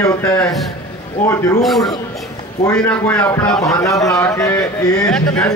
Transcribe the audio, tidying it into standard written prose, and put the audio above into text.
होता है वो जरूर कोई ना कोई अपना बहाना बना के इस।